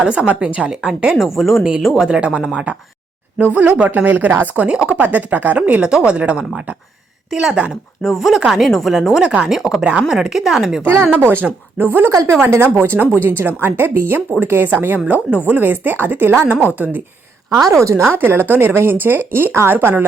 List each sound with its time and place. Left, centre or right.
0.0 s speech: centre
1.1 s speech: centre
2.0 s speech: centre
8.0 s speech: centre
9.8 s speech: centre
10.1 s speech: centre
11.1 s a woman's voice: right
12.1 s a woman's voice: right
17.7 s speech: right
18.1 s a woman's voice: right